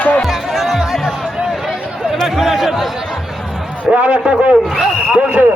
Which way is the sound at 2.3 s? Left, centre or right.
Centre.